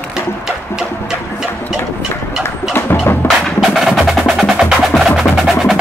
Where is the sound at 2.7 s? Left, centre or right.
Left.